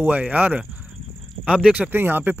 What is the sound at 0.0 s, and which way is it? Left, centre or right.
Speech, right.